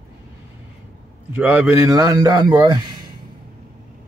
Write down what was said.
Driving in London, boy.